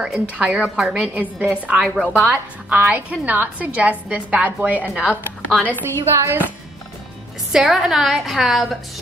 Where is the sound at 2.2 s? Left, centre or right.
Right.